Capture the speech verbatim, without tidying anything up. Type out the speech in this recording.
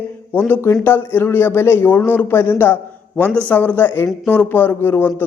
ಒಂದು ಕ್ವಿಂಟಾಲ್ ಈರುಳ್ಳಿಯ ಬೆಲೆ ಏಳ್ನೂರು ರೂಪಾಯಿದಿಂದ ಒಂದು ಸಾವಿರದ ಎಂಟುನೂರು ರೂಪಾಯಿವರೆಗೂ ಇರುವಂಥದ್ದು.